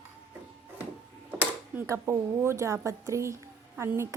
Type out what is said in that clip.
ఇంకా పువ్వు, జాపత్రి అన్నీ.